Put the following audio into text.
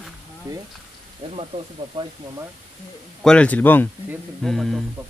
Sí. Él mató a su papá y su mamá. ¿Cuál es el silbón? Sí, el silbón mató a su papá.